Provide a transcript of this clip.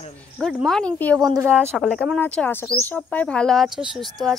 Good morning প্রিয় বন্ধুরা, সকলে কেমন আছো? আশা করি সবাই ভালো আছো, সুস্থ আছো।